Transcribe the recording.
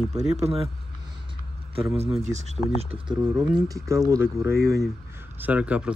Не порепанная. Тормозной диск, что один, что второй ровненький. Колодок в районе 40%.